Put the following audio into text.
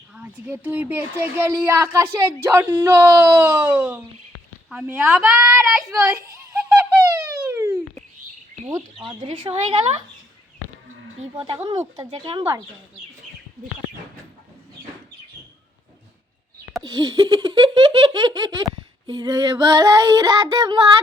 আজকে তুই বেঁচে গেলি আকাশের জন্য, আমি আবার আসবো। ভূত অদৃশ্য হয়ে গেল। বিপদ এখন মুক্তার আমি বাড়ি যাবো। এবার এই রাতে মা।